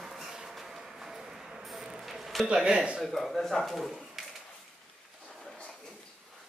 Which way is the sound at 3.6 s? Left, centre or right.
Centre.